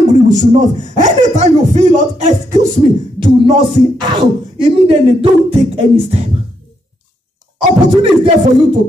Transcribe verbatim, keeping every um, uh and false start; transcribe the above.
Angry, we should not. Anytime you feel not, excuse me, do not see how. Immediately, don't take any step. Opportunity is there for you to.